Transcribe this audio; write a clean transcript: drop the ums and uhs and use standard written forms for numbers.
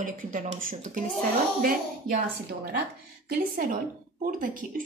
Molekülden oluşuyordu. Gliserol ve yağ asidi olarak. Gliserol buradaki 3